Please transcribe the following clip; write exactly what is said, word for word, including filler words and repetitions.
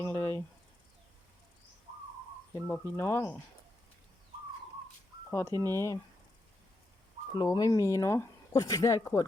งเลย เห็นบอกพี่น้อง พอทีนี้ โหลไม่มีเนาะกดไปได้ขวด